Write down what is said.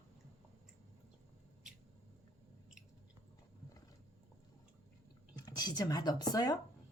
치즈 맛 없어요?